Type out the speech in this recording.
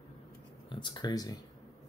That's crazy.